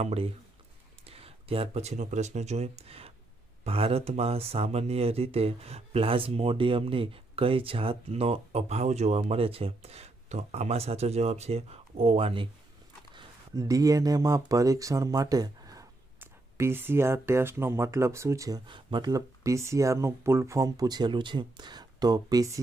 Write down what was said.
ચામડી. ત્યાર પછીનો પ્રશ્ન જોઈએ. ભારતમાં સામાન્ય રીતે પ્લાઝ્મોડિયમની કઈ જાતનો અભાવ જોવા મળે છે? તો આમાં સાચો જવાબ છે ઓવાની. ડીએનએમાં પરીક્ષણ માટે પીસીઆર ટેસ્ટનો મતલબ શું છે? મતલબ પીસીઆરનું ફૂલ ફોર્મ પૂછેલું છે. તો પીસી.